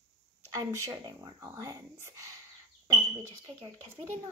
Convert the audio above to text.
I'm sure they weren't all hens. That's what we just figured, because we didn't know.